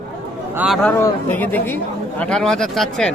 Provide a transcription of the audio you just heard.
18। দেখি দেখি, 18,000 চাচ্ছেন।